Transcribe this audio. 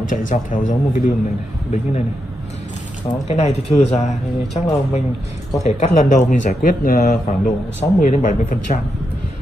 Chạy dọc theo giống một cái đường này, này, đính cái này này. Đó, cái này thì thừa ra thì chắc là mình có thể cắt lần đầu mình giải quyết khoảng độ 60 đến 70%.